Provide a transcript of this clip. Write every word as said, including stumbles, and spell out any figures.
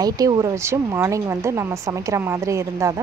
நைட்டே ஊற வச்சு மார்னிங் வந்து நம்ம சமைக்கிற மாதிரி இருந்தால் தான்.